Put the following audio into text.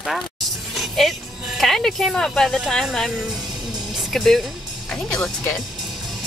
It kind of came out by the time I'm skabooting. I think it looks good.